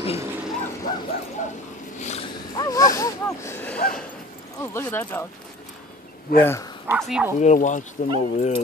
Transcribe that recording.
Oh, look at that dog. Yeah. Looks evil. We got to watch them over there.